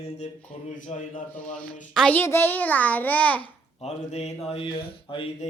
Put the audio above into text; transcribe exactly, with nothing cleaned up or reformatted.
Evinde koruyucu ayılar da varmış. Ayı değil arı. Arı değil ayı, ayı değil.